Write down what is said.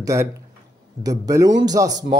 That the balloons are small.